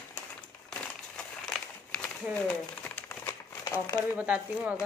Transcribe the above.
Offer भी बताती हूँ। अगर।